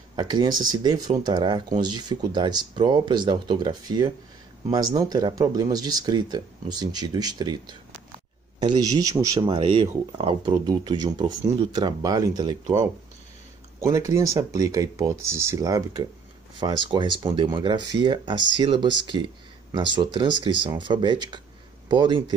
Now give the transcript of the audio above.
A criança se defrontará com as dificuldades próprias da ortografia, mas não terá problemas de escrita, no sentido estrito. É legítimo chamar erro ao produto de um profundo trabalho intelectual? Quando a criança aplica a hipótese silábica, faz corresponder uma grafia às sílabas que, na sua transcrição alfabética, podem ter.